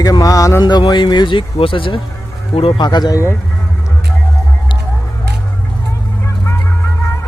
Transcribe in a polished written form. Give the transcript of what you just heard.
মা আনন্দময়ী মিউজিক বসেছে পুরো ফাঁকা জায়গায়।